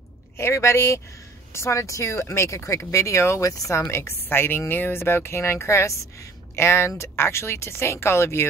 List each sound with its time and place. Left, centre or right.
0.4 s speech: left